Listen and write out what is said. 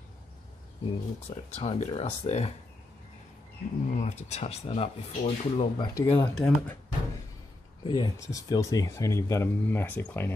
Looks like a tiny bit of rust there. I'll have to touch that up before we put it all back together, damn it. But yeah, it's just filthy, so I'm gonna give that a massive clean out.